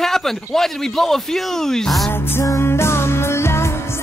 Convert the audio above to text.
Happened? Why did we blow a fuse? I turned on the lights.